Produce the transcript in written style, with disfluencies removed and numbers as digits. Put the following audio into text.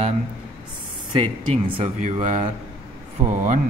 settings of your phone.